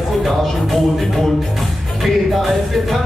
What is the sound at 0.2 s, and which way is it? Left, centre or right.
Speech, centre.